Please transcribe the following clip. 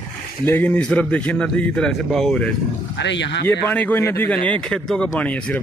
लेकिन इस तरफ देखिए नदी की तरह से बहाव हो रहा है इसमें। अरे यहाँ ये पानी कोई नदी का नहीं है, खेतों का पानी है सिर्फ।